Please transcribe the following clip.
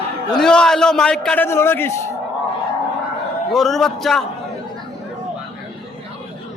উনিও আইলো, মাইক কাটে দিল নাকি গরুর বাচ্চা।